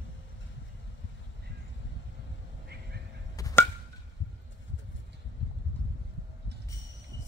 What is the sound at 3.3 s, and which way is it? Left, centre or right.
Chop, centre.